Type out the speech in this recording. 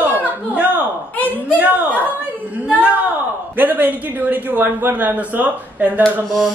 No, no, no. Guys, അപ്പൊ എനിക്ക് ഡ്യൂട്ടിക്ക് 1-1 ആണ്. സോ എന്താ സംഭവം?